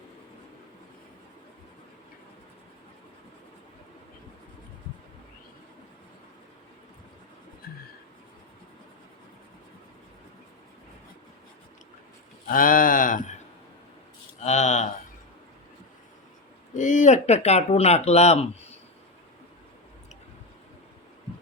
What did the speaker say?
এই একটা কার্টুন আঁকলাম।